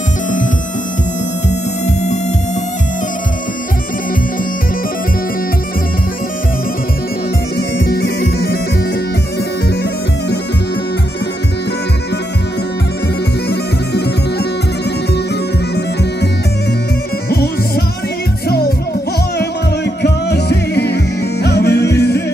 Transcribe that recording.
O Sarico, mojoj maloj kaži da me više.